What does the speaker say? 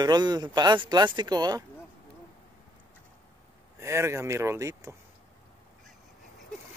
Quebró el plástico, ¿va? Verga, mi rolito.